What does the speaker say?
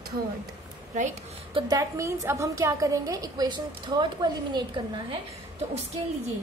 Third, right. तो that means अब हम क्या करेंगे, इक्वेशन थर्ड को एलिमिनेट करना है, तो उसके लिए।